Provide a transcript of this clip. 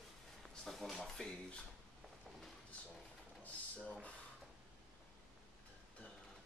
It's like one of my faves. Let me put this on for myself. Da, da.